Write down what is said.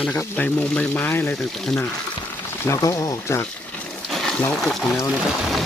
นะครับใบมงใบไม้อะไรต่างๆนานา เราก็เอาออกจาก เล้ากบแล้วนะครับ